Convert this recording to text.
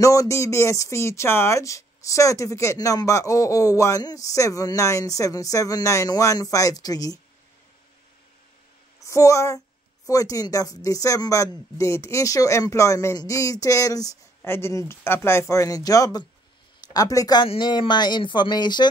No DBS fee charge. Certificate number 00179779153. 4, 14th of December date issue. Employment details. I didn't apply for any job. Applicant name, my information.